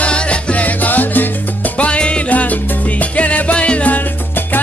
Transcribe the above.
Baila, si quieres bailar.